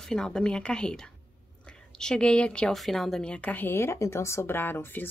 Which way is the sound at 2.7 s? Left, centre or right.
Centre.